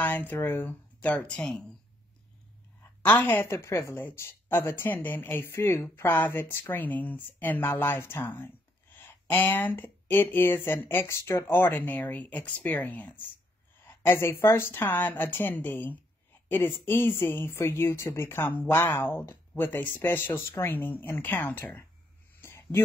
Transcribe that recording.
9 through 13. I had the privilege of attending a few private screenings in my lifetime, and it is an extraordinary experience. As a first-time attendee, it is easy for you to become wowed with a special screening encounter. You